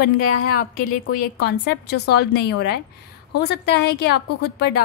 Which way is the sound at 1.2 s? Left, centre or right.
Left.